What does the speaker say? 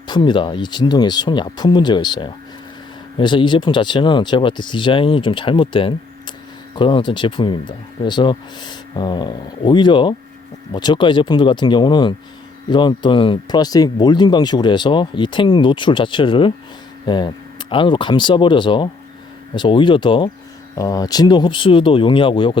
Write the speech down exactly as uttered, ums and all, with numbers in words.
아픕니다. 이 진동에서 손이 아픈 문제가 있어요. 그래서 이 제품 자체는 제가 봤을 때 디자인이 좀 잘못된 그런 어떤 제품입니다. 그래서 어, 오히려 뭐 저가의 제품들 같은 경우는 이런 어떤 플라스틱 몰딩 방식으로 해서 이 탱 노출 자체를 예, 안으로 감싸버려서 그래서 오히려 더 어, 진동 흡수도 용이하고요.